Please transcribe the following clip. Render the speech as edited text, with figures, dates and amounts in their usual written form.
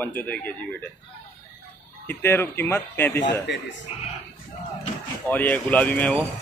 75 kg weight है। कितने कीमत? 35,000। 35। और ये गुलाबी में वो?